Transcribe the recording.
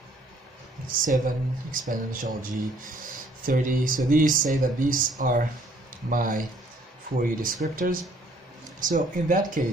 7 exponential G30. So these say that these are my Fourier descriptors. So in that case,